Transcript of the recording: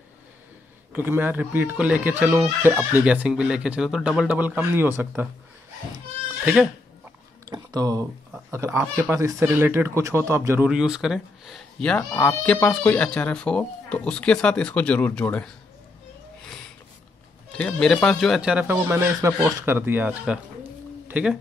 क्योंकि मैं रिपीट को लेके चलूँ फिर अपनी गैसिंग भी लेके चलूँ तो डबल डबल काम नहीं हो सकता, ठीक है। तो अगर आपके पास इससे रिलेटेड कुछ हो तो आप ज़रूर यूज़ करें, या आपके पास कोई HRF हो तो उसके साथ इसको ज़रूर जोड़ें, ठीक है। मेरे पास जो HRF है वो मैंने इसमें पोस्ट कर दिया आज का, ठीक है।